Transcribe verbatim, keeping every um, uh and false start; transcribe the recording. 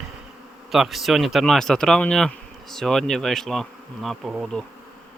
Так, сьогодні тринадцяте травня. Сьогодні вийшла на погоду.